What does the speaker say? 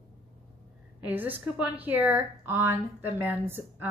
I use this coupon here on the men's